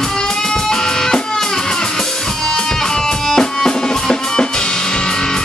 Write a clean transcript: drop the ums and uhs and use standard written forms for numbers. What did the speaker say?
(no speech)